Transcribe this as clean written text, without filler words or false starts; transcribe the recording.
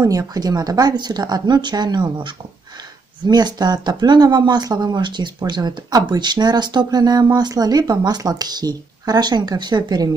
Необходимо добавить сюда 1 чайную ложку. Вместо топленого масла вы можете использовать обычное растопленное масло, либо масло гхи. Хорошенько все перемешиваем.